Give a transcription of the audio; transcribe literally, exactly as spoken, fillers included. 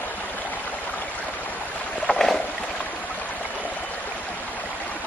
(no speech)